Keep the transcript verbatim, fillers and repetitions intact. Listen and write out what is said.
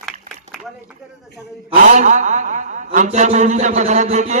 आज आमच्या बहिणीच्या पदरात देखील.